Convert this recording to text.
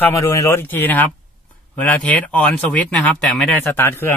เข้ามาดูในรถอีกทีนะครับ เวลา test on สวิตช์นะครับ แต่ไม่ได้สตาร์ทเครื่อง